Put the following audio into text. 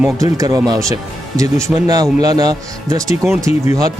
Mock drill કરવામાં આવશે, જે દુશ્મનના હુમલાના દ્રષ્ટિકોણથી વ્યૂહાત્મક.